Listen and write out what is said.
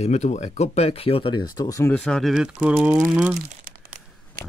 Dejme tomu Ecopack, jo, tady je 189 korun.